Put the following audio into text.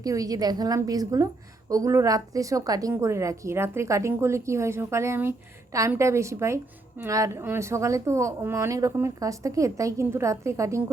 ওই যে দেখালাম পিসগুলো, ওগুলো রাত্রে সব কাটিং করে রাখি। রাত্রে কাটিং করলে কী হয়, সকালে আমি টাইমটা বেশি পাই, আর সকালে তো অনেক রকমের কাজ থাকে, তাই কিন্তু রাত্রে কাটিং।